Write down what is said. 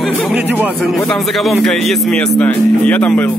Мне деваться не. Вот там за колонкой есть место. Я там был.